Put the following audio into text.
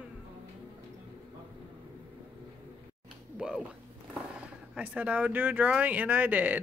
Whoa. I said I would do a drawing and I did.